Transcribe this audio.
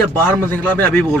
बाहर मत निकला, मैं अभी बोल।